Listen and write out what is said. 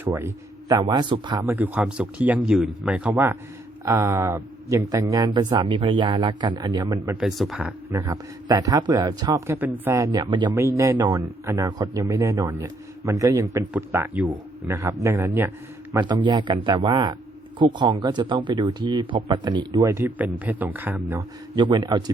ยๆแต่ว่าสุภะมันคือความสุขที่ยั่งยืน หมายความว่า อย่างแต่งงานเป็นสามีภรรยารักกัน อันนี้มันเป็นสุภะนะครับ แต่ถ้าเผื่อชอบแค่เป็นแฟนเนี่ยมันยังไม่แน่นอนอนาคตยังไม่แน่นอนเนี่ยมันก็ยังเป็นปุตตะอยู่นะครับ ดังนั้นเนี่ยมันต้องแยกกันแต่ว่าคู่ครองก็จะต้องไปดูที่ภพปัตตนิด้วยที่เป็นเพศตรงข้ามเนาะยกเว้น